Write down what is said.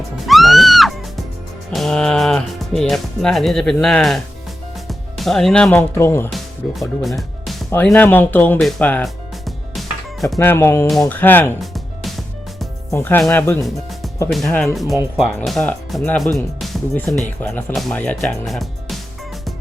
ประมาณนี้ นี่ครับหน้าอันนี้จะเป็นหน้า อันนี้หน้ามองตรงเหรอดูขอดูก่อนนะอ๋ออันนี้หน้ามองตรงเบะปาก กับหน้ามองข้าง มองข้างหน้าบึ้งเพราะเป็นท่ามองขวางแล้วก็ทำหน้าบึ้งดูมีเสน่ห์กว่านะสำหรับมายาจังนะครับ